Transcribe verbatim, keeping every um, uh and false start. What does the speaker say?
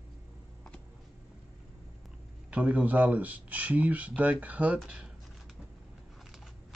Tony Gonzalez, Chiefs die cut.